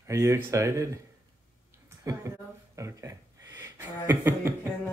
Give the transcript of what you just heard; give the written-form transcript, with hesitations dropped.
Are you excited? Kind of. Okay. All right, so you can.